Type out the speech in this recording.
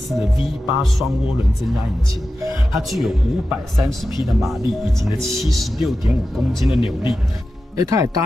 的 V8 双涡轮增压引擎，它具有530匹的马力以及呢76.5公斤的扭力。它还搭。